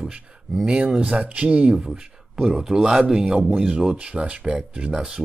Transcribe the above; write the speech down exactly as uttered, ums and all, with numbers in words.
Menos ativos. Por outro lado, em alguns outros aspectos da sua